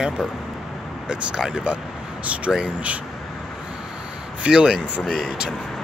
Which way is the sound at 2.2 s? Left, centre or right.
Right.